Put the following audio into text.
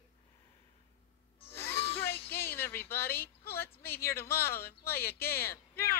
Great game, everybody. Let's meet here tomorrow and play again. Yeah.